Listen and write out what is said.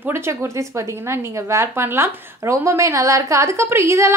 பிடிச்ச குர்த்திஸ் பார்த்தீங்கன்னா நீங்கள் வேர் பண்ணலாம், ரொம்பவுமே நல்லா இருக்கு. அதுக்கப்புறம் இதெல்லாம்.